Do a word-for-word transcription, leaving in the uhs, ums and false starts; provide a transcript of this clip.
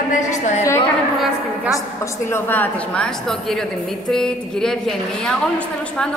Παίζει στο έργο. Και έκανε πολλά σκηνικά. Ο, ο στυλοβάτης μας, τον κύριο Δημήτρη, την κυρία Ευγενία, όλους τέλος πάντων.